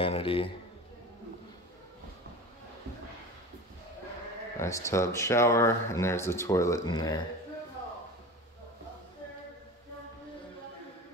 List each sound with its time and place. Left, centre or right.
0.0 s speech: centre
4.6 s speech: centre